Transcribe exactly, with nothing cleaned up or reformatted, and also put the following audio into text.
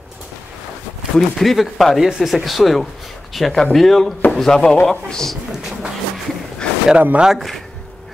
Por incrível que pareça, esse aqui sou eu. Tinha cabelo, usava óculos, era magro.